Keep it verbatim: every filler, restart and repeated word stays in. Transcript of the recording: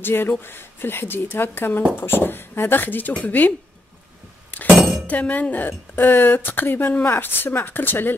ديالو في الحديد هكا منقوش. هذا خديته في بيم، الثمن آه تقريبا ما عرفتش، ما عقلتش على.